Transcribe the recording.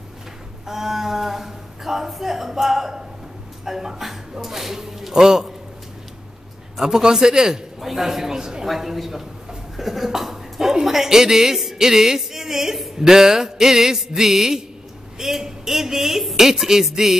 Concert about, alamak. Oh, apa konsert dia? My English concert. My English concert. Oh my. It is It is. The it is the It is. It is the.